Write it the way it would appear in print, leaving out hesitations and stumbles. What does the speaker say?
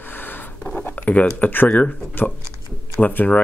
I got a trigger left and right.